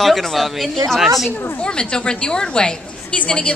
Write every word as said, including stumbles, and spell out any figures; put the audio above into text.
Talking about me. In the Nice. upcoming performance over at the Ordway. He's going to give.